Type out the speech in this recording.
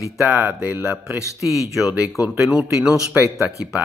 Del prestigio dei contenuti non spetta a chi